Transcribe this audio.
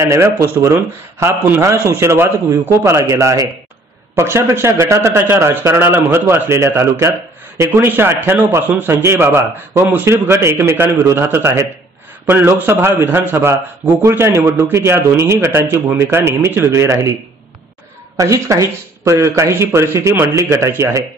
नव्या पोस्टवरून हा पुन्हा सोशलवाद विकोपाला गेला आहे. पक्षापेक्षा गटातटाच्या राजकारणाला महत्त्व असलेल्या तालुक्यात 1998 पासून संजय बाबा व मुश्रीफ गट एकमेकांविरोधातच आहेत. पण लोकसभा, विधानसभा, गोकुळच्या निवडणुकीत या दोन्हीही गटांची भूमिका नेहमीच वेगळी राहिली. अशीच काहीशी परिस्थिती मंडलिक गटाची आहे.